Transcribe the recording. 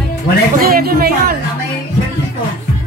Walay. Okay, ito, Mayor. May service ko.